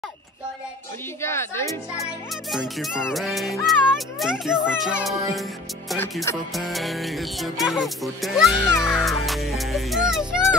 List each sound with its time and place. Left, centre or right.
1.2 s speech: centre
2.5 s music: centre
5.9 s speech: centre
6.5 s music: centre